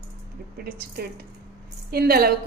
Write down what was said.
இப்படி பிடிச்சிட்டு விட்டு இந்த அளவுக்கு.